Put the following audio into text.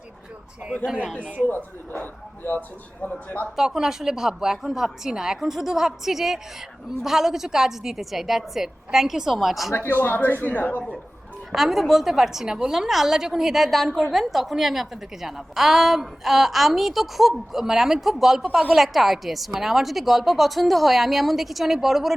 তখন আসলে ভাববো, এখন ভাবছি না। এখন শুধু ভাবছি যে ভালো কিছু কাজ দিতে চাই, that's it. Thank you so much. আমি তো বলতে পারছি না, বললাম না, আল্লাহ যখন হেদায়েত দান করবেন তখনই আমি আপনাদেরকে জানাবো। আমি তো খুব, মানে আমি খুব গল্প পাগল একটা আর্টিস্ট, মানে আমার যদি গল্প পছন্দ হয়, আমি এমন দেখেছি অনেক বড় বড়।